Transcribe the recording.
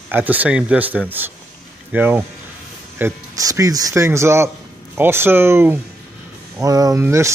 at the same distance. You know, it speeds things up. Also, on this